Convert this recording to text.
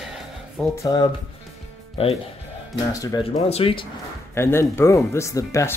Full tub, right? Master bedroom ensuite. And then boom, this is the best